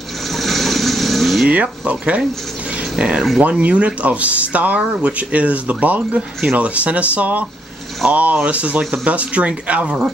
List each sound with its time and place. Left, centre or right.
0.3 s vehicle: centre
1.5 s speech: right
2.7 s a sound: right
3.3 s speech: right